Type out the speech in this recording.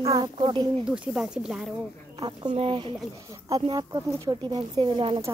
मैं आपको दूसरी बहन से बुला रहा हूँ। अब मैं आपको अपनी छोटी बहन से मिलवाना चाहता।